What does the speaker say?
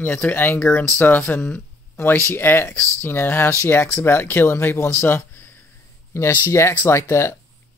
Through anger and stuff, and the way she acts, how she acts about killing people and stuff. She acts like that.